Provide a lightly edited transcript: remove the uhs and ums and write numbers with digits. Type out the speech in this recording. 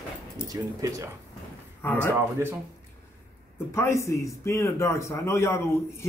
Get you in the picture. All right. Start off with this one. The Pisces being a dark side. I know y'all gonna